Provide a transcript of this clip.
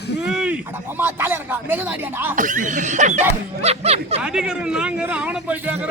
ஏய். அட மாமா, தலையா இருக்கா மெதுவா அடியாடா. அடிக்கிறோம் நாங்க, அவனை போய் கேக்குற.